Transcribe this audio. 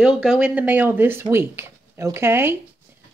Will go in the mail this week, okay?